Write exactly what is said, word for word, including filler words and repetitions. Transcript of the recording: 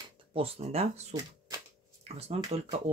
Постный, да, суп. В основном только